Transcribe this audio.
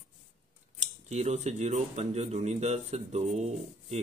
0 से 0, 5 दूनी 10, 2।